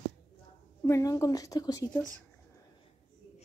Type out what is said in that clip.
Bueno, encontré estas cositas.